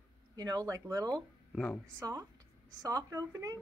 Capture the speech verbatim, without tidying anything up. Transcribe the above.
You know, like little? No. Soft? Soft opening?